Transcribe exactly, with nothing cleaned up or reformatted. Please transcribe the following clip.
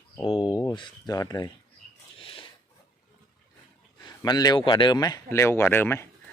โอ้สุดยอดเลย มันเร็วกว่าเดิมไหมเร็วกว่าเดิมไหม